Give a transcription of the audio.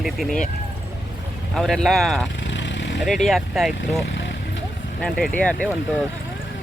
ಇದ್ದೀನಿ. ಅವರೆಲ್ಲ ರೆಡಿ ಆಗ್ತಾಯಿದ್ರು. ನಾನು ರೆಡಿ ಆದೆ ಒಂದು.